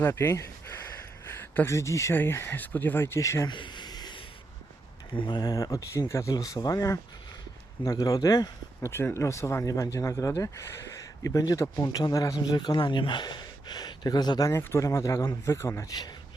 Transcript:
Lepiej. Także dzisiaj spodziewajcie się odcinka z losowania nagrody. Znaczy losowanie będzie nagrody i będzie to połączone razem z wykonaniem tego zadania, które ma Dragon wykonać.